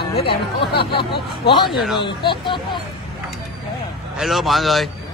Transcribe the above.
Biết em quá nhiều người. Hello mọi người.